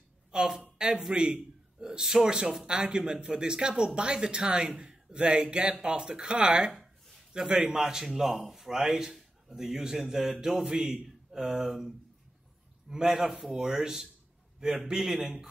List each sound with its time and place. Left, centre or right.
0.3 s a woman's voice: centre
12.9 s a man's voice: centre